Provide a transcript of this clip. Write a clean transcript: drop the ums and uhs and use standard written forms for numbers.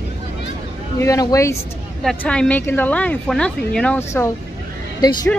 You're gonna waste that time making the line for nothing, you know? So they should